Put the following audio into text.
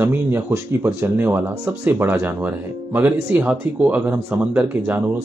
जमीन या खुश्की पर चलने वाला सबसे बड़ा जानवर है। मगर इसी हाथी को अगर हम समंदर के जानवरों